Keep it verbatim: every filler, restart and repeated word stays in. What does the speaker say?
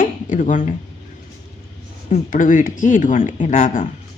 ఇదిగోండి, ఇప్పుడు వీటికి ఇదిగోండి ఇలాగా.